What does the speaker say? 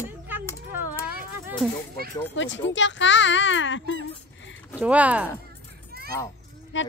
Kuv tsis nco qab. Tsuav.